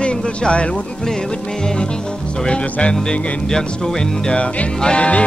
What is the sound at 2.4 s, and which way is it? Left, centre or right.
Music, left.